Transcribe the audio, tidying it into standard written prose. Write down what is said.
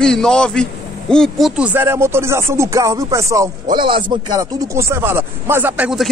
2009, 1.0 é a motorização do carro, viu, pessoal? Olha lá as bancadas, tudo conservada. Mas a pergunta que